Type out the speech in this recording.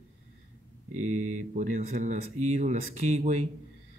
Podrían ser las Hero, las Keeway.